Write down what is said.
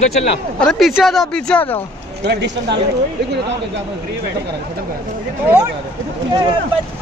चलना। अरे पीछे आ जाओ, पीछे आ जाओ। थोड़ा डिस्टेंस डाल।